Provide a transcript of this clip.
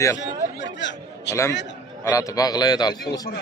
ديال الخوت. غلم رطبه غليظة الخوت.